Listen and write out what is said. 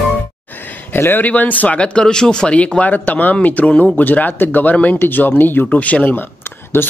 Hello everyone, સ્વાગત કરું છું ફરી એકવાર તમામ મિત્રોનું ગુજરાત ગવર્મેન્ટ જોબની યુટ્યુબ ચેનલમાં. દોસ્તો.